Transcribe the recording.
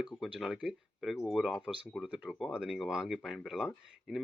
கொஞ்ச நாளைக்கு பிறகு ஒவ்வொரு ஆஃபர்ஸும் கொடுத்துட்ருப்போம். அதை நீங்கள் வாங்கி பயன்பெறலாம். இனிமேல்.